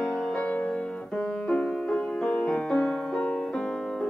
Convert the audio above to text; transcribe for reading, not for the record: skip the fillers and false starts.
(no speech)